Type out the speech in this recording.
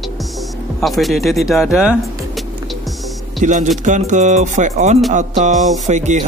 AVDD tidak ada. Dilanjutkan ke V on atau VGH.